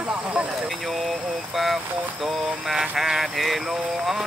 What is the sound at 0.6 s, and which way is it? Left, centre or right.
Vehicle, centre.